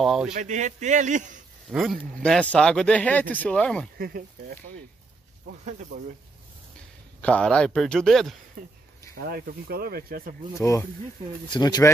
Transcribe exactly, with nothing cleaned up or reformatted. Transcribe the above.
O áudio. Ele vai derreter ali. Nessa água derrete o celular, mano. É, família. Porra, bagulho. Caralho, perdi o dedo. Caralho, tô com calor, velho. Tirar essa blusa, tô. Preguiça, né? Se não tiver.